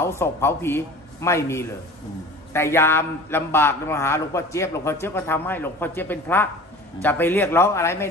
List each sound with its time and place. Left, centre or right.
0.0 s a man's voice: centre